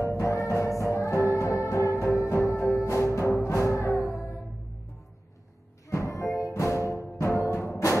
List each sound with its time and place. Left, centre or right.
0.0 s music: left
5.9 s music: left
7.2 s timpani: left